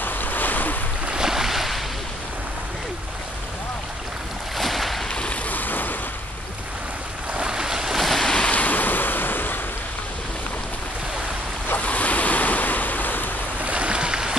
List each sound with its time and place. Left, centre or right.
0.0 s waves: left
1.0 s boat: centre
1.3 s waves: centre
4.6 s boat: centre
5.1 s a sound: left
5.5 s vehicle: left
7.3 s boat: centre
8.0 s waves: centre
8.4 s waves: left
11.8 s waves: left
13.6 s boat: right